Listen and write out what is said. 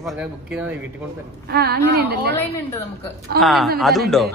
അങ്ങനെയുണ്ടല്ലേ? Online ഉണ്ട് നമുക്ക്. അതുണ്ടോ?